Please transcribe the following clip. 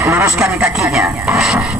Luruskan kakinya.